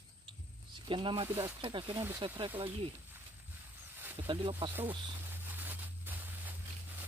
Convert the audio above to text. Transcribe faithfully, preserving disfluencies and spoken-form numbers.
Sekian lama tidak strike, akhirnya bisa strike lagi. Ya, tadi lepas terus.